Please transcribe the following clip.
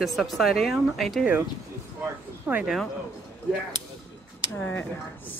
This upside down? I do. No, I don't. All right.